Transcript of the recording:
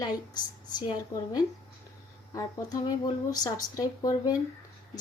Like share করবেন। আর প্রথমে বলবো সাবস্ক্রাইব করবেন।